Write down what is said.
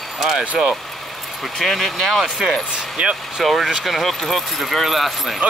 All right, so pretend it now it fits. Yep. So we're just gonna hook the hook to the very last link.